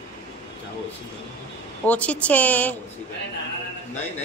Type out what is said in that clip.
ચા ઓછી. ઓછી જ છે. નહીં.